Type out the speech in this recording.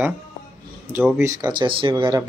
जो भी इसका चेसे वगैरह।